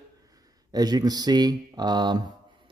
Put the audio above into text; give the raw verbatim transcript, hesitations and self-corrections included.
As you can see, um,